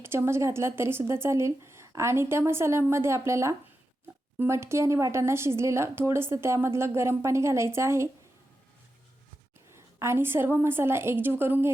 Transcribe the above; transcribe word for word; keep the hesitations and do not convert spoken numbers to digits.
एक चमच घातला तरीसुद्धा चालेल. आणि त्या मसाल्यामध्ये आपल्याला मटकी आणि वाटाणा शिजलेलं थोडंसं त्यामधलं गरम पाणी घालायचं आहे आणि सर्व मसाला एकजीव करून घ्यायचा.